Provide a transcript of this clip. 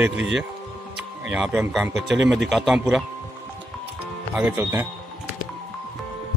देख लीजिए यहाँ पे हम काम कर, चलिए मैं दिखाता हूँ पूरा, आगे चलते हैं।